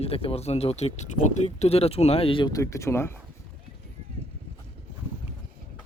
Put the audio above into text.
দেখতে পাচ্ছেন যে অতিরিক্ত অতিরিক্ত যেটা চুনা, এই যে অতিরিক্ত চুনা।